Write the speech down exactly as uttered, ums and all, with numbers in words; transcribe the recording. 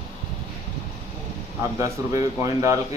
आप दस रुपये के कॉइन डाल के।